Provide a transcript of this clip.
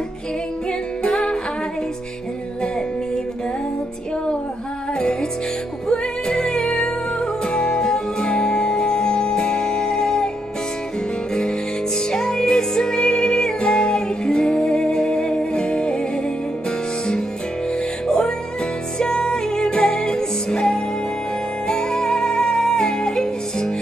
Looking in my eyes and let me melt your heart. Will you always chase me like this? Will time and space?